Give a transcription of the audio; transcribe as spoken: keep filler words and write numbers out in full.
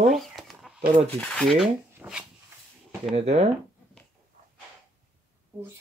떨어지지. 얘네들.